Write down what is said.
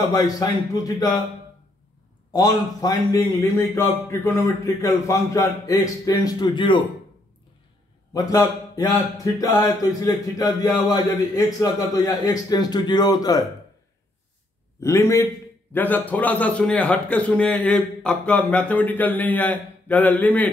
By sine 2 theta on finding limit of trigonometrical function x tends to 0। मतलब यहाँ theta है तो इसलिए थीटा दिया हुआ है, यदि x रहता तो यहाँ x tends to 0 होता है। लिमिट जैसा थोड़ा सा सुनिए, हटके सुनिए, ये आपका मैथमेटिकल नहीं है। जैसा लिमिट।